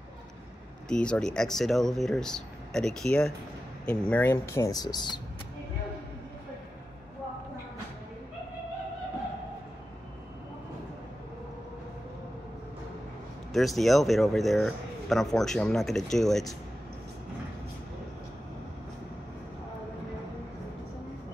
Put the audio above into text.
These are the exit elevators at IKEA in Merriam, Kansas. There's the elevator over there, but unfortunately I'm not going to do it.